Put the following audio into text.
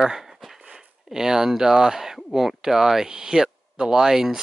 And won't hit the lines.